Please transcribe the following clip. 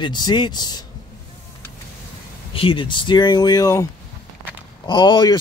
Heated seats, heated steering wheel, all your